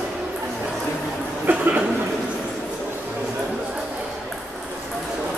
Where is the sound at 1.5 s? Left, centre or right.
Right.